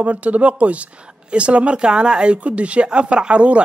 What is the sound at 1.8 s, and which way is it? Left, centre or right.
Speech, right.